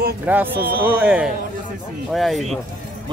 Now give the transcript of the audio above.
Graças a... É. Olha aí, vô.